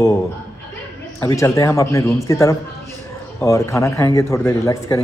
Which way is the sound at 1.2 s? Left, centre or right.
Centre.